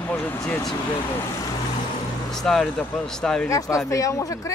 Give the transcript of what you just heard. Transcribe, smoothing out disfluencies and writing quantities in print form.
Может, дети уже это старые, да поставили А что, стоял, может, памятники.